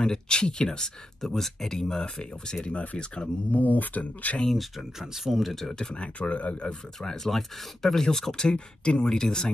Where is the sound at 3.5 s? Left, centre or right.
Left.